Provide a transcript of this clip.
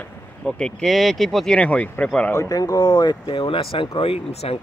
Ok, ¿qué equipo tienes hoy preparado? Hoy tengo una St. Croix.